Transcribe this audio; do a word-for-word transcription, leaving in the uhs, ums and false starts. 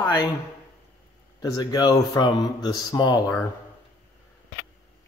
Why does it go from the smaller